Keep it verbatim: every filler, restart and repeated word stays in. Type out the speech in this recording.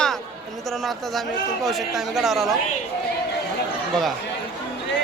तर मित्रांनो, आताच आम्ही, तुम्ही पाहू शकता, आम्ही गडावर आलो बघा.